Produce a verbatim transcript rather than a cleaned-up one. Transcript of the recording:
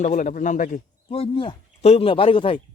বলেন, আপনার নামটা কি? তৈয়ব মিয়া। বাড়ি কোথায়?